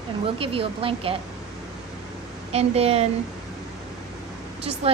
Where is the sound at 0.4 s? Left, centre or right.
Right.